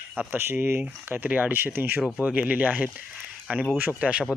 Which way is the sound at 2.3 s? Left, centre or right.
Right.